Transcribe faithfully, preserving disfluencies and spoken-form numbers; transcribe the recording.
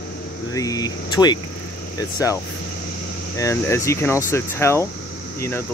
the twig itself. And as you can also tell, you know, the